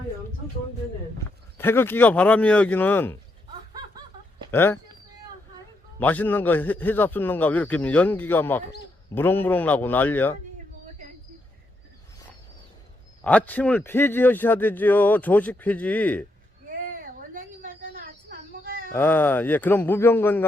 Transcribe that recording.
엄청 좋은 데네. 태극기가 바람이 여기는. 예? 맛있는 거 해 잡수는가 왜 이렇게 연기가 막 무럭무럭 나고 난리야? 아침을 폐지하셔야 되지요. 조식 폐지. 예, 원장님 말잖아. 아침 안 먹어요. 아, 예, 그럼 무병건강.